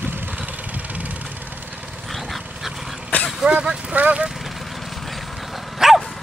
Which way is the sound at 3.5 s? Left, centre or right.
Right.